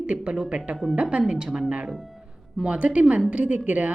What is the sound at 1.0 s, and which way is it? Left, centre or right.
A woman's voice, right.